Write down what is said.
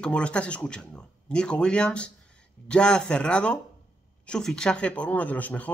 Como lo estás escuchando, Nico Williams ya ha cerrado su fichaje por uno de los mejores.